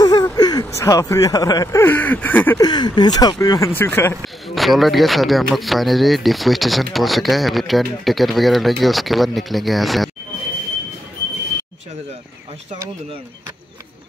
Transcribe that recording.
छापरी आ रहा है, ये छापरी बन चुका है। So alright guys, अभी हम लोग फाइनली डिफू स्टेशन पहुंच चुके हैं। अभी ट्रेन टिकट वगैरह लेंगे, उसके बाद निकलेंगे यहाँ से।